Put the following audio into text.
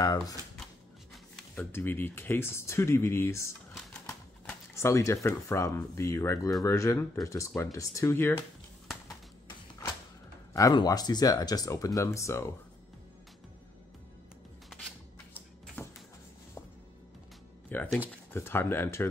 Have a DVD case, it's two DVDs, slightly different from the regular version. There's disc 1, disc 2 here. I haven't watched these yet, I just opened them, so. Yeah, I think the time to enter